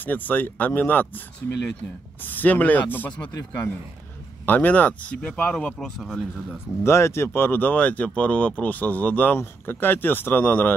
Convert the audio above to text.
Участницей Аминат. Семилетняя. 7 лет. Ну посмотри в камеру. Аминат. Тебе пару вопросов Алим задаст. Давайте пару вопросов задам. Какая тебе страна нравится?